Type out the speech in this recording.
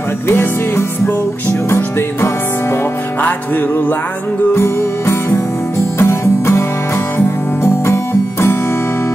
Pakviesiu jums paukščių, uždainuos po atviru langu.